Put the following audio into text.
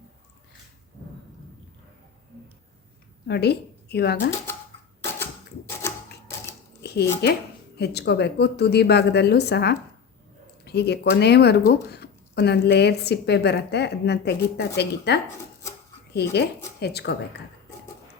ನೋಡಿ, ಇವಾಗ ಹೀಗೆ ಹೆಚ್ಕೋಬೇಕು. ತುದಿ ಭಾಗದಲ್ಲೂ ಸಹ ಹೀಗೆ ಕೊನೆಯವರೆಗೂ ಒಂದೊಂದು ಲೇಯರ್ ಸಿಪ್ಪೆ ಬರುತ್ತೆ, ಅದನ್ನ ತೆಗಿತಾ ತೆಗಿತಾ ಹೀಗೆ ಹೆಚ್ಕೋಬೇಕಾಗತ್ತೆ.